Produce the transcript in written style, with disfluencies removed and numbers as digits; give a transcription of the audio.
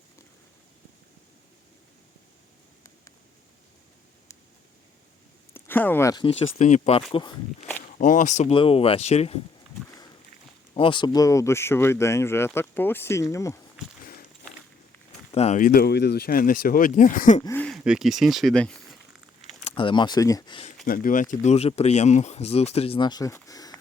А в верхній частині парку, особливо ввечері, особливо в дощовий день, вже так по-осінньому. Та, відео вийде, звичайно, не сьогодні, в якийсь інший день. Але мав сьогодні на бюветі дуже приємну зустріч з нашою.